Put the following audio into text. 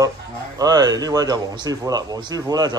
唉，呢位就黃師傅啦，黃師傅咧就。